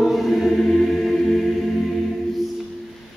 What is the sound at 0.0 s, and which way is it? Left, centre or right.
Choir, centre.